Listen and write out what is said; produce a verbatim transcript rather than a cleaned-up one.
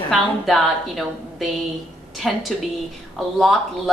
Found that, you know, they tend to be a lot less.